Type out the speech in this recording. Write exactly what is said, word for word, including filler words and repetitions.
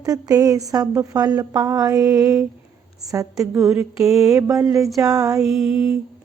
ते सब फल पाए, सतगुर के बल जाई।